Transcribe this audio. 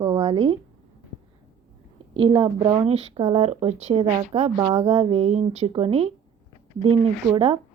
ఇలా brownish colour వచ్చేదాకా బాగా వేయించుకొని దీన్ని కూడా.